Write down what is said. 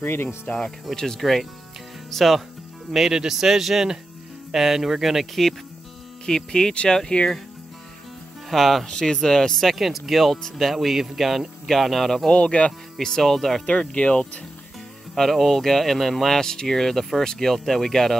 Breeding stock, which is great. So made a decision, and we're gonna keep Peach out here. She's the second gilt that we've gone out of Olga. We sold our third gilt out of Olga, and then last year the first gilt that we got.